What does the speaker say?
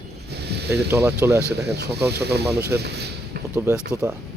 এই যে ট্রলার চলে আসে, দেখেন সকাল সকাল মানুষের কত ব্যস্ততা।